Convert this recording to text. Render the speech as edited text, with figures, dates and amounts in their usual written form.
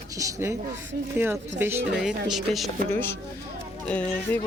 Dikişli. Fiyatı 5 lira 75 kuruş. Ve